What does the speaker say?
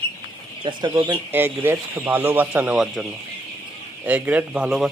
চেষ্টা করবেন A grade ভালো বাচ্চা নেওয়ার জন্য, এ গ্রেড ভালো।